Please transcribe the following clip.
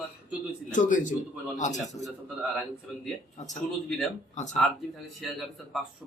14 ইঞ্চি। 14 ইঞ্চি। 14.1 ইঞ্চি laptop. এটা আপনার Ryzen 7 দিয়ে 16 GB RAM, 8 GB থাকে শেয়ার গ্রাফিক্স আর 500।